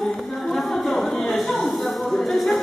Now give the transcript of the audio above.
Na fotownię.